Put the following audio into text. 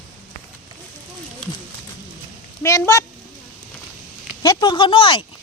แมนเบิด เฮ็ดเพิ่งเขาน้อย